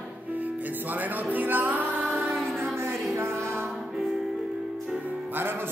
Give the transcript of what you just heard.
Penso alle notti là in America, ma erano.